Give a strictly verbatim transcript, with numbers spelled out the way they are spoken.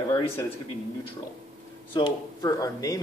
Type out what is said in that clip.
I've already said it's gonna be neutral. So for our naming